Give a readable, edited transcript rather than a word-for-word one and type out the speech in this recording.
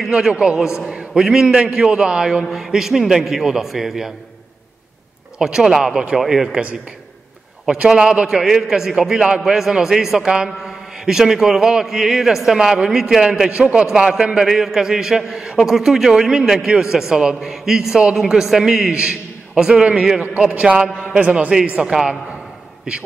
Nagyok ahhoz, hogy mindenki odaálljon, és mindenki odaférjen. A családatya érkezik. A családatya érkezik a világba ezen az éjszakán, és amikor valaki érezte már, hogy mit jelent egy sokat várt ember érkezése, akkor tudja, hogy mindenki összeszalad. Így szaladunk össze mi is az örömhír kapcsán ezen az éjszakán. És